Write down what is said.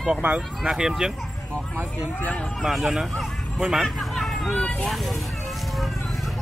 ពណ៌ខ្មៅណាក្រៀមជាង ពណ៌ខ្មៅក្រៀមជាង បាទយល់ណាមួយប៉ុន្មាន 1000។